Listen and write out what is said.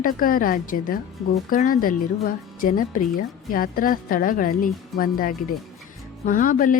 ಕರ್ನಾಟಕ ರಾಜ್ಯದ ಗೋಕರ್ಣದಲ್ಲಿರುವ ಜನಪ್ರಿಯ ಯಾತ್ರಾ ಸ್ಥಳಗಳಲ್ಲಿ ಒಂದಾಗಿದೆ. ಮಹಾಬಲೇಶ್ವರ.